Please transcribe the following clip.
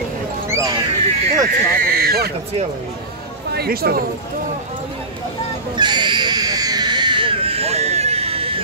Da. To je poanta cijele igre. Ništa drugo.